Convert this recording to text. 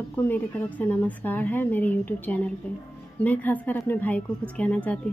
सबको मेरी तरफ से नमस्कार है मेरे YouTube channel पे। मैं खासकर अपने भाई को कुछ कहना चाहती।